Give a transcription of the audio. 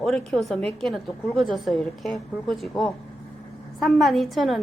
오래 키워서 몇 개는 또 굵어졌어요. 이렇게 굵어지고 32,000원.